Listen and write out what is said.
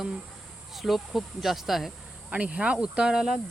Slope खूप जास्त आहे आणि ह्या उताराला.